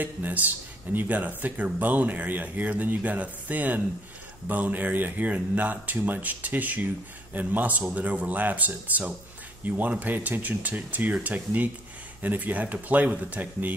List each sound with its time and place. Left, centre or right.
0.0 s speech: right